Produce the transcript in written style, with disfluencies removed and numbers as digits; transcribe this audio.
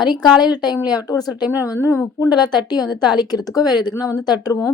மாதிரி காலையில் டைம்லேயாகட்டும் ஒரு சில டைமில் வந்து நம்ம பூண்டெல்லாம் தட்டி வந்து தாளிக்கிறதுக்கோ வேறு எதுக்குன்னா வந்து தட்டுருவோம்.